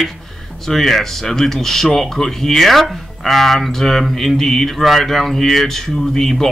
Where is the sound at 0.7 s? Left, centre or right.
Centre.